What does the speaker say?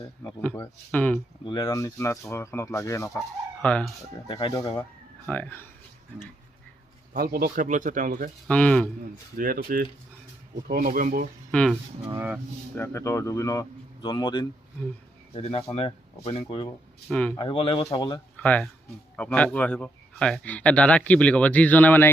নতুনকৈ। দুলীয়াজান নিচিনা চহৰ এখনত লাগে এনেকুৱা। তাকে দেখাই দিয়ক এবাৰ। ভাল পদক্ষেপ লৈছে তেওঁলোকে। যিহেতু কি 18 নৱেম্বৰ তেখেতৰ জুবিনৰ জন্মদিন, সেইদিনাখনে অ'পেনিং কৰিব। আহিব লাগিব চাবলৈ। আপোনালোকো আহিব। হয়, দাদা কি বুলি ক'ব যিজনে মানে?